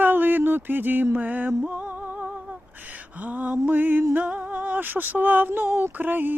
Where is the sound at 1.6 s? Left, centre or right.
Right.